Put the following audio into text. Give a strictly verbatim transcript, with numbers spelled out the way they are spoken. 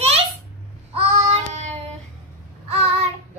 और और।